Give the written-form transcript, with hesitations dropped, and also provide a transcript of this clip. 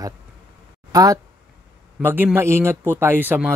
At maging maingat po tayo sa mga